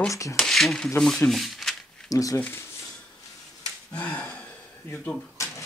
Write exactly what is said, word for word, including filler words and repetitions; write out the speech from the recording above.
Дорожки, ну, для мультфильмов. Если YouTube.